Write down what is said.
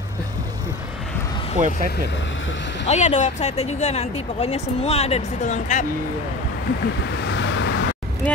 Websitenya dong. Oh iya, ada websitenya juga nanti, pokoknya semua ada di situ lengkap. Iya. Ini.